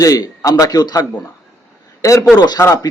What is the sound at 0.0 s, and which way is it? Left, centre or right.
A man's voice, left.